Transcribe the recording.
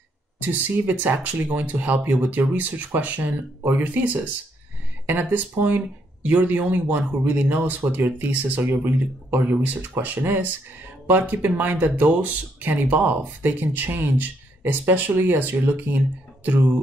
to see if it's actually going to help you with your research question or your thesis. And at this point, you're the only one who really knows what your thesis or your research question is. But keep in mind that those can evolve, they can change, especially as you're looking through